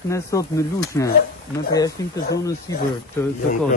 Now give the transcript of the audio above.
Ne sot në Lushnjë, me përjashtim të zonës sipër të.